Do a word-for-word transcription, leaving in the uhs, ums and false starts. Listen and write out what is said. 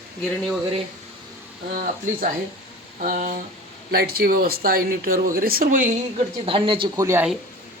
गिरणी वगैरे अं, आपलीच आहे. अं, लाईटची व्यवस्था, युनिटर वगैरे सर्व. ही इकडची धान्याची खोली आहे.